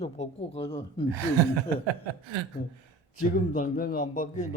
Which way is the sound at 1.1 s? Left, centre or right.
Right.